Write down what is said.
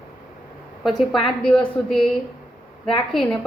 પછી 5 દિવસ સુધી રાખીને.